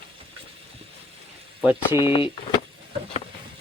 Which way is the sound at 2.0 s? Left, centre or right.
Left.